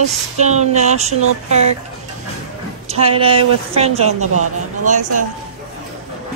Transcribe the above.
Yellowstone National Park tie-dye with fringe on the bottom. Eliza.